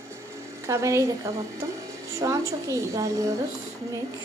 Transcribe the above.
Kamerayı da kapattım. Şu an çok iyi ilerliyoruz. Mük.